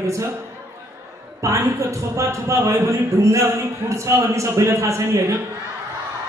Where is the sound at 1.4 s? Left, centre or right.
Right.